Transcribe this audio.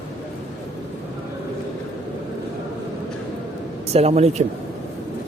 Selamünaleyküm.